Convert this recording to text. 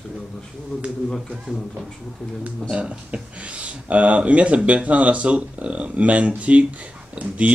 Qardaşım, o da dedi müvəqqəti ilə danışıb, elə bilməz. Ümumiyyətlə Bertrand Russell məntiq, dil.